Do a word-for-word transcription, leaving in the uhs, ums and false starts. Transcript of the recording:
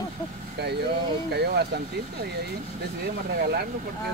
Cayó, cayó bastantito y ahí decidimos regalarlo porque